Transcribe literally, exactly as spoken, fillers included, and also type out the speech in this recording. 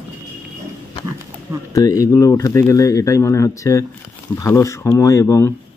তো এগুলো ওঠাতে গেলে এটাই মনে হচ্ছে ভালো সময় এবং।